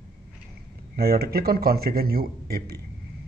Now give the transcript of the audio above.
Now you have to click on configure new AP.